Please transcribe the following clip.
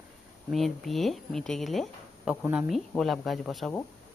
মেয়ের বিয়ে মিটে গেলে তখন আমি গোলাপ গাছ বসাবো।